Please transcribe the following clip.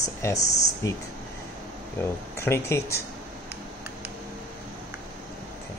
S stick. You click it. Okay.